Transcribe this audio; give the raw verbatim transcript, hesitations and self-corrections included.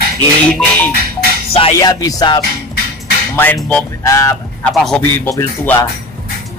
Ini saya bisa main mobil, uh, apa hobi mobil tua.